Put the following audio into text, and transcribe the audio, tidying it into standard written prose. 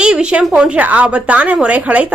விஷம் போன்ற ஆபத்தான முறைகளை.